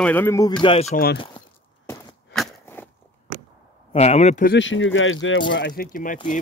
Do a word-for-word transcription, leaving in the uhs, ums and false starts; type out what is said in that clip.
Wait, let me move you guys. Hold on. All right, I'm gonna position you guys there where I think you might be able.